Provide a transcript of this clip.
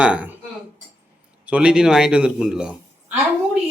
சொல்லிட்டீன்னு வாங்கிட்டு வந்துருப்போம்ல. அரை மூடி.